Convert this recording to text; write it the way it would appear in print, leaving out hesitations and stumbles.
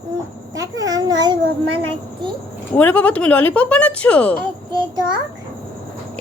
দেখো, আমি ললিপপ বানাচ্ছি। ওরে বাবা, তুমি ললিপপ বানাচ্ছ? এই ডগ।